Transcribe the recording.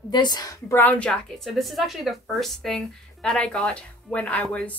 This brown jacket. So this is actually the first thing that I got when I was